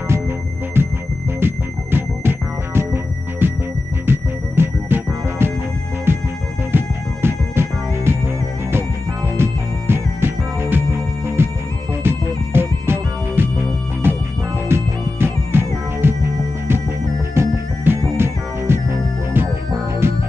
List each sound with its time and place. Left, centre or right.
0.8 s music: right
9.4 s music: right